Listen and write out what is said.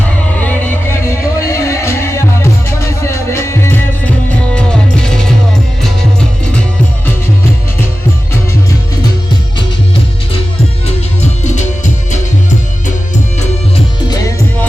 Ready કરી જોઈ દુનિયા કરશે રે.